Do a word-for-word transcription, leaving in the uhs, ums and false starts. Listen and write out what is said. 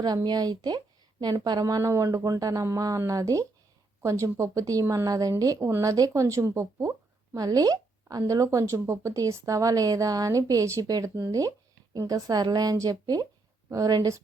రమ్య అయితే నేను పరమాన్నం వండుకుంటానమ్మా అన్నది. కొంచెం పప్పు తీయమన్నదండి. ఉన్నదే కొంచెం పప్పు, మళ్ళీ అందులో కొంచెం పప్పు తీస్తావా లేదా అని పేచీ పెడుతుంది. ఇంకా సర్లే అని చెప్పి రెండు.